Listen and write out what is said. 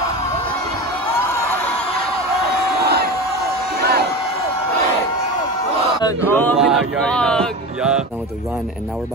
Oh, I'm in the vlog. Yeah. Done with the run, and now we're about